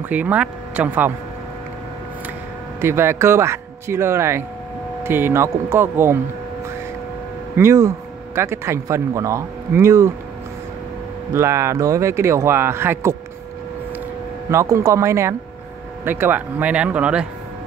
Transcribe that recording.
Khí mát trong phòng. Thì về cơ bản chiller này thì nó cũng có gồm như các cái thành phần của nó, như là đối với cái điều hòa hai cục nó cũng có máy nén. Đây các bạn, máy nén của nó đây.